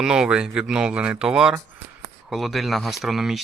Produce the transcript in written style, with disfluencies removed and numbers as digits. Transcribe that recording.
Новий відновлений товар. Холодильна гастрономічна.